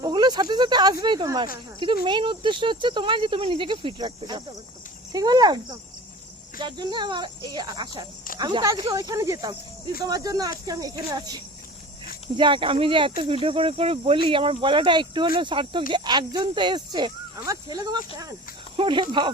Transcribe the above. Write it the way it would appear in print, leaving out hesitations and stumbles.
ওগুলো সাথে সাথে আসবেই তোমার, কিন্তু মেইন উদ্দেশ্য হচ্ছে তোমার যে তুমি নিজেকে ফিট রাখতে চাও। ঠিক বললাম? যার জন্য আমার এই আশা। আমি তো আজকে ওইখানে যেতাম, কিন্তু তোমার জন্য আজকে আমি এখানে আছি। যাক, আমি যে এত ভিডিও করে করে বলি, আমার বলাটা একটু হলেও সার্থক যে একজন তো এসছে। আমার ছেলে তোমার ফ্যান। ওরে বাবা।